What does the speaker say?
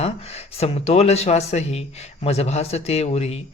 समतोल श्वासही मज भासते उरी.